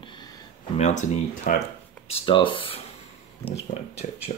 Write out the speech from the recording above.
mountainy type stuff. Where's my tech chart?